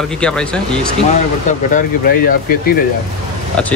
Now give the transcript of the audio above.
की क्या प्राइस है ये इसकी? हमारे मतलब कटार की प्राइस आपके 3000। अच्छा।